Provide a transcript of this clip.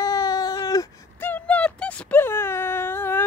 Do not despair.